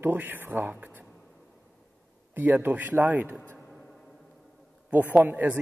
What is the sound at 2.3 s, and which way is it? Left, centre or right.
A man's voice, right.